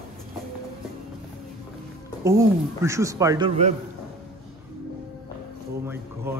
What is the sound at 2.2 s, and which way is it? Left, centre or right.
Speech, centre.